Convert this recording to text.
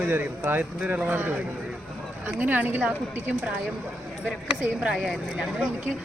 വിചാരിക്കുന്നു. പ്രായത്തിന്റെ ഒരു ഇളവാണ് ചോദിക്കുന്നത്. അങ്ങനെയാണെങ്കിൽ ആ കുട്ടിക്കും പ്രായം, ഇവരൊക്കെ സെയിം പ്രായമായിരുന്നില്ല. അങ്ങനെ എനിക്ക്.